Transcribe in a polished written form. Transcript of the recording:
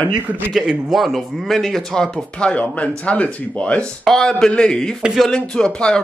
And you could be getting one of many a type of player mentality-wise. I believe if you're linked to a player